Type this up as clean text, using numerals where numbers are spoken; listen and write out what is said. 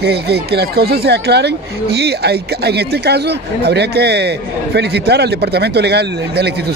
Que las cosas se aclaren y en este caso habría que felicitar al Departamento Legal de la institución.